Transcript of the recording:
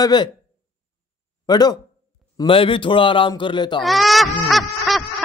बैठो, मैं भी थोड़ा आराम कर लेता हूँ।